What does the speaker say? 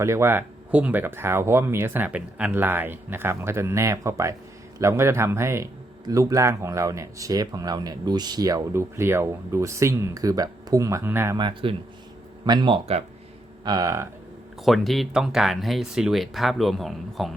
เรียกว่าหุ้มไปกับเท้า เพราะว่ามันมีลักษณะเป็น unlined นะครับ มันก็จะแนบเข้าไป แล้วมันก็จะทำให้รูปร่างของเราเนี่ย shape ของเราเนี่ยดูเฉี่ยว ดูเพรียว ดูซิ่ง คือแบบพุ่งมาข้างหน้ามากขึ้น มันเหมาะกับ คนที่ต้องการให้silhouette ภาพรวมของ